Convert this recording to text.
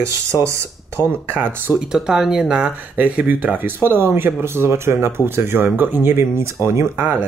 Sos tonkatsu i totalnie na chybił trafił. Spodobał mi się, po prostu zobaczyłem na półce, wziąłem go i nie wiem nic o nim, ale